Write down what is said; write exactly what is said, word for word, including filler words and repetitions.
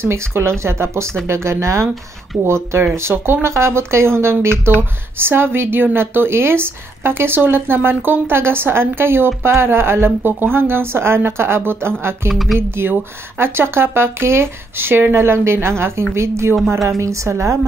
Mix ko lang siya tapos dagdagan ng water. So kung nakaabot kayo hanggang dito sa video na to is pakisulat naman kung taga saan kayo para alam ko kung hanggang saan nakaabot ang aking video. At saka paki-share na lang din ang aking video. Maraming salamat.